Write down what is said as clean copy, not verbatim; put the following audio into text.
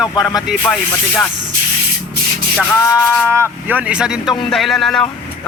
Para matibay, matigas. Tsaka, yun, isa din tong dahilan ano.